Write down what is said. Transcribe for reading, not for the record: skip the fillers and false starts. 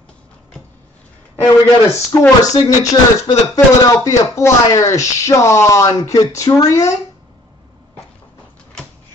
And we got a score signatures for the Philadelphia Flyers, Sean Couturier.